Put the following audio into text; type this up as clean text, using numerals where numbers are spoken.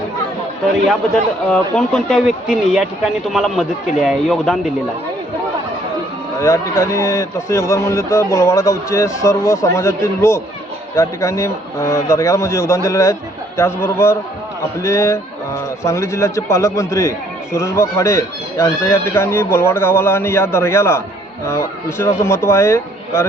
तर याबद्दल कोणकोणत्या व्यक्तींनी या ठिकाणी तुम्हाला मदत केली आहे, योगदान दिलेलं आहे? या ठिकाणी तसं योगदान म्हणले तर बोलवाड गावचे सर्व समाजातील लोक या ठिकाणी दर्ग्याला म्हणजे योगदान दिलेले आहेत. त्याचबरोबर आपले सांगली जिल्ह्याचे पालकमंत्री सुरेशभाऊ खाडे यांचं या ठिकाणी बोलवाड गावाला आणि या दर्ग्याला विशेष असं महत्त्व आहे, कारण.